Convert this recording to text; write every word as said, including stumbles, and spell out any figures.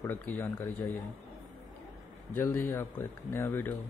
Product की जानकारी चाहिए। जल्द ही आपको एक नया वीडियो।